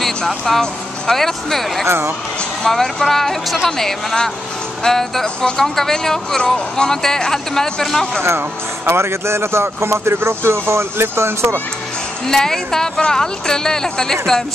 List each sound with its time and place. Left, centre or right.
0.5 s speech: centre
1.9 s speech: right
2.6 s speech: centre
8.2 s speech: right
12.3 s speech: centre